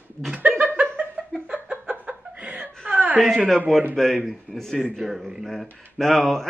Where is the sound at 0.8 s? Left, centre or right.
Centre.